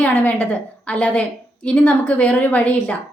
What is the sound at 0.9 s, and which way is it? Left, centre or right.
A woman's voice, left.